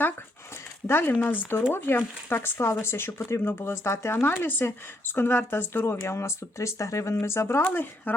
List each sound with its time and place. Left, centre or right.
0.9 s speech: left